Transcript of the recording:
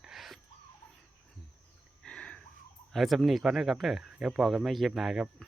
เอาส่ำนี้ก่อนนะครับเด้อ เดี๋ยวพ้อกันใหม่คลิปหน้าครับ